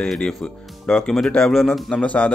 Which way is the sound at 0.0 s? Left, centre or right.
Centre.